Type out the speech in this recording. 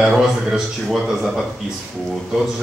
Розыгрыш чего-то за подписку, тот же.